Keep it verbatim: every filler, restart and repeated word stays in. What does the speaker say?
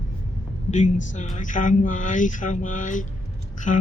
ดึงซ้ายค้างไว้ค้างไว้ ค้าง